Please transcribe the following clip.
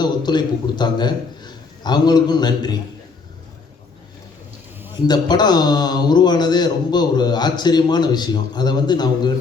ஒத்துழைப்பு கொடுத்தாங்க, அவங்களுக்கும் நன்றி. இந்த படம் உருவானதே ரொம்ப ஒரு ஆச்சரியமான விஷயம். அதை வந்து நான் உங்ககிட்ட.